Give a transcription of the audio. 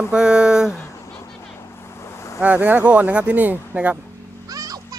อำเภอ สิงหนครนะครับที่นี่นะครับ